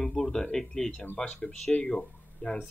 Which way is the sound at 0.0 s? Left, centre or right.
Centre.